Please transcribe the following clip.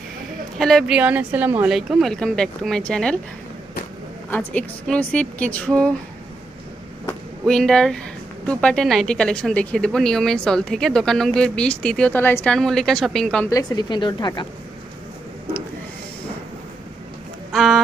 Hello everyone, আসসালামু আলাইকুম, welcome back to my channel. আজ এক্সক্লুসিভ কিছু উইন্ডার টু পার্টের নাইটি কালেকশন দেখিয়ে দেবো নিয়মের সল থেকে। দোকান নং 2-20, তৃতীয় তলা, Eastern Mallika shopping complex, Elephant Road, Dhaka.